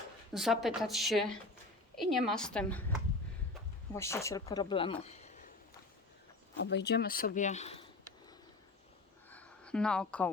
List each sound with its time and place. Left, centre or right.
0.3 s speech: centre
3.9 s speech: centre; by 5.5 s left
6.6 s speech: left
9.3 s a sound: centre